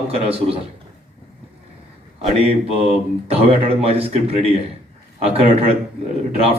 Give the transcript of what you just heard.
करायला सुरू झाले आणि 10व्या आठवड्यात माझी स्क्रिप्ट रेडी आहे, 11व्या आठवड्यात ड्राफ्ट.